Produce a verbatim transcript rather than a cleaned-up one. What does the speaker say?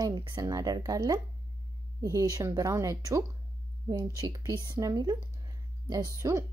Mix እናደርጋለን። ይሄ ሽምብራው ነጩ ወይም chickpeas ነው የሚሉት እሱን።